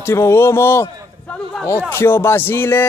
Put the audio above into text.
Ultimo uomo, occhio Basile.